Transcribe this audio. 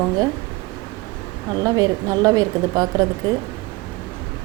நல்லாவே இருக்குது பார்க்குறதுக்கு.